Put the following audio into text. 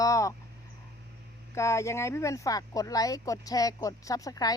ก็ยังไงพี่เป็นฝากกดไลค์กดแชร์กด Subscribe.